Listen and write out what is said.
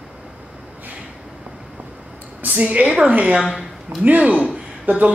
See, Abraham knew that the